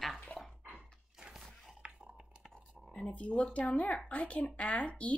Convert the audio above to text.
Apple. And if you look down there, I can add